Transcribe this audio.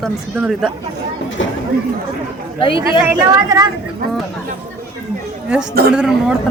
ಅನ್ಸಿದಂದ್ರ ಇದ. ಎಷ್ಟು ನೋಡಿದ್ರು ನೋಡ್ತಾನೆ.